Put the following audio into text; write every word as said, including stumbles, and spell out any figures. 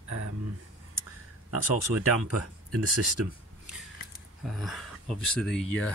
Um, that's also a damper in the system. Uh, obviously the uh,